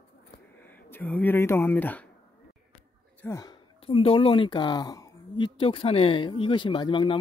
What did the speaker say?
저 위로 이동합니다. 자, 좀 더 올라오니까 이쪽 산에 이것이 마지막 나무.